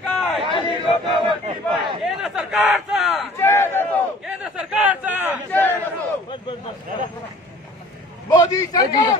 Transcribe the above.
काय? केंद्र सरकारचा, केंद्र सरकारचा. मोदी सरकार.